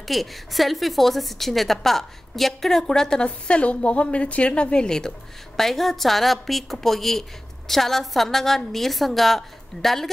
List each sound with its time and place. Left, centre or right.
0.0 s a woman's voice: centre
3.3 s a woman's voice: left; by 10.0 s centre